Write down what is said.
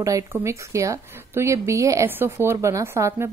Chloride को mix किया तो ये BaSO4 बना, साथ में।